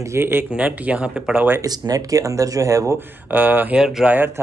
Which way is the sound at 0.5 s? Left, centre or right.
Centre.